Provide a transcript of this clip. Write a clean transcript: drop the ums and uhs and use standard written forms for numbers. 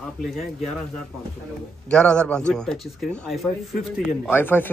आप ले जाएं 11,500 रुपये में। 11,500। With touch screen, i5 fifth generation. i5।